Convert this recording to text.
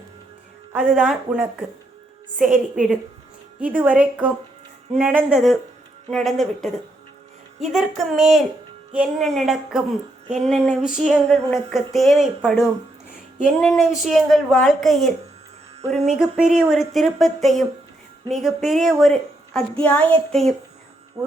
அதுதான் உனக்கு. சரி விடு, இதுவரைக்கும் நடந்தது நடந்துவிட்டது. இதற்கு மேல் என்ன நடக்கும், என்னென்ன விஷயங்கள் உனக்கு தேவைப்படும், என்னென்ன விஷயங்கள் வாழ்க்கையில் ஒரு மிகப்பெரிய ஒரு திருப்பத்தையும் மிகப்பெரிய ஒரு அத்தியாயத்தையும்.